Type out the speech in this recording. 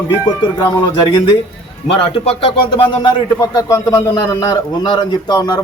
B Kotturu గ్రామంలో జరిగింది. మరి అటుపక్క కొంతమంది ఉన్నారు, ఇటుపక్క కొంతమంది ఉన్నారని చెప్తా ఉన్నారు.